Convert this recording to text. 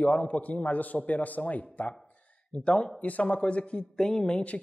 Piora um pouquinho mais a sua operação aí, tá? Então, isso é uma coisa que tem em mente.